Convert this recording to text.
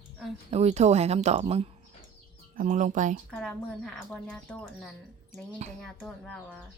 แล้วกูจะโทรให้คำตอบมึง ว่ามึงลงไป คันว่า 15,000 บ่อนย่าโต้นนั่น ได้ยินแต่ย่าโต้นเว้าว่า